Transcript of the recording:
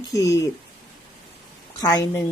ขีด ไข่หนึ่ง